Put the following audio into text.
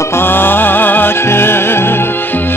Pace.